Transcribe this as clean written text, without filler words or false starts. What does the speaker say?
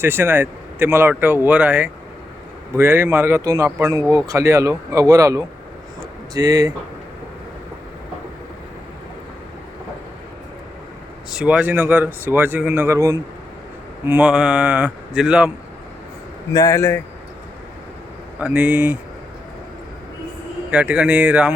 Station आहे ते मला वाटतं वर आहे. भुयारी मार्गातून आपण खाली आलो, वर आलो, जे शिवाजीनगर, शिवाजीनगरहून जिल्हा न्यायालय आणि या ठिकाणी राम.